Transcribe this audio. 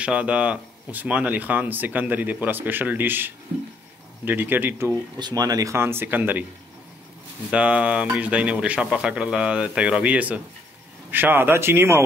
دا عثمان علي خان سکندري د پوره special dish dedicated to عثمان علي خان سکندري. دا میش داینه ورشا پخه کړله، تیاروي یې. شا دا چینی ما.